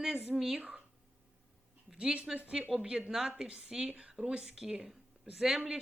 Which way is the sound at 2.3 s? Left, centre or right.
Right.